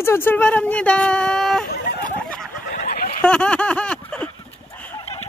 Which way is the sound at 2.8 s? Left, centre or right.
Left.